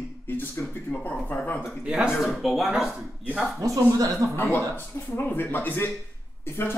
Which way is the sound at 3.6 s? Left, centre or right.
Right.